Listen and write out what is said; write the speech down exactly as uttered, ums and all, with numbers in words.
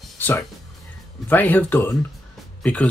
So they have done, because